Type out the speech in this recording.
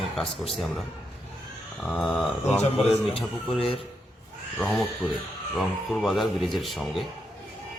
কাজ করছি আমরা। রংপুরের মিঠাপুকুরের রহমতপুরে, রহমতপুর বাজার ব্রিজের সঙ্গে।